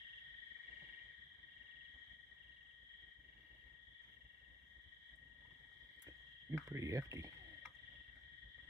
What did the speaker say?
You're pretty hefty.